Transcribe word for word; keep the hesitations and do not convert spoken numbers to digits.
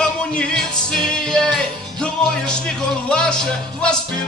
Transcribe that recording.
Амуницией. Двоечник он ваше воспитание.